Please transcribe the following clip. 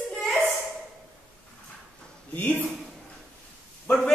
Place. Leave? But where?